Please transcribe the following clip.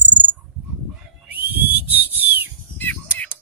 (no speech)